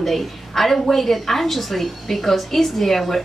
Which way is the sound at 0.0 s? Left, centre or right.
Centre.